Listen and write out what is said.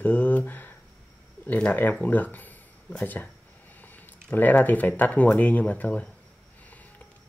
Cứ liên lạc em cũng được. Có lẽ ra thì phải tắt nguồn đi nhưng mà thôi.